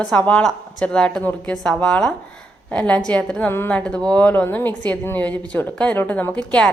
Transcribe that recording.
സവാള ചെറുതായിട്ട് നുറുക്കിയ സവാള എല്ലാം ചേർത്തിട്ട് നന്നായിട്ട് ഇതുപോലെ ഒന്ന് മിക്സ് ചെയ്ത് യോജിപ്പിച്ച് കൊടുക്കുക. അതിലോട്ട് നമുക്ക്